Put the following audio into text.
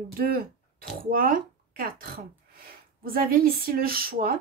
2, 3, 4. Vous avez ici le choix.